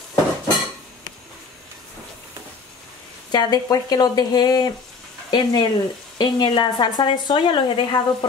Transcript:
Ya después que los dejé en la salsa de soya, los he dejado.